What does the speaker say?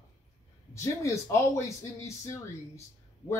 Jimmy is always in these series where